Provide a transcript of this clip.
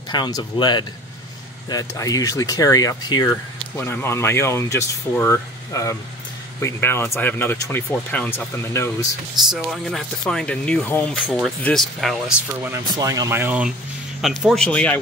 Pounds of lead that I usually carry up here when I'm on my own just for weight and balance. I have another 24 pounds up in the nose. So I'm gonna have to find a new home for this ballast for when I'm flying on my own. Unfortunately, I